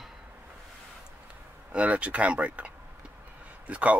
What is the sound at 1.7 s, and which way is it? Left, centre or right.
Speech, centre.